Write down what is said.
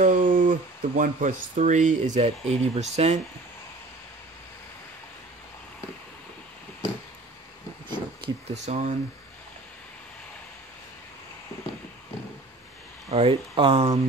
So the OnePlus 3 is at 80%. Keep this on. All right.